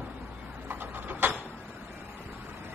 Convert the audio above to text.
(no speech)